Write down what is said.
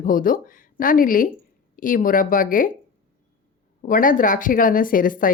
ಹೌದು, ನಾನಿಲ್ಲಿ ಈ ಮುರಬ್ಬಾಗೆ ಒಣ ದ್ರಾಕ್ಷಿಗಳನ್ನು ಸೇರಿಸ್ತಾ.